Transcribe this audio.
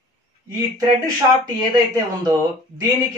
ఈ thread shaft ఏదైతే ఉందో దీనికి